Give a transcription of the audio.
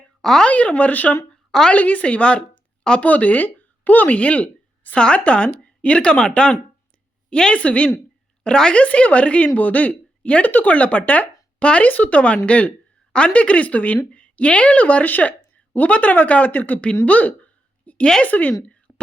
1000 வருஷம் ஆளுகை செய்வார். அப்போது பூமியில் சாத்தான் இருக்க மாட்டான். இயேசுவின் ரகசிய வருகையின் போது எடுத்துக்கொள்ளப்பட்ட பரிசுத்தவான்கள் அந்திகிறிஸ்துவின் 7 வருஷ உபத்திரவ காலத்திற்கு பின்பு இயேசுவின்